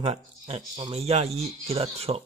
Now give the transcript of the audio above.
看，哎，我们牙医给它调。